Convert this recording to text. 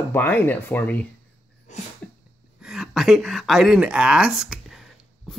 Buying it for me. I didn't ask.